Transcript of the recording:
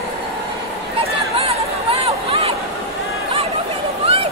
Fecha a guarda, Samuel, vai! Vai, meu filho, vai!